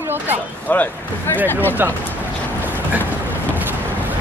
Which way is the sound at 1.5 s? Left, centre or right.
Left.